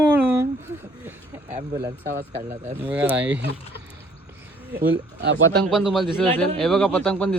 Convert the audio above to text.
Ambulance आवाज काढला तर. हे बघा नाही फुल पतंग पण तुम्हाला दिसत असेल. हे बघा, पतंग पण.